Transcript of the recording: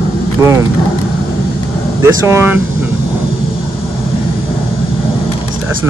Boom. This one, that's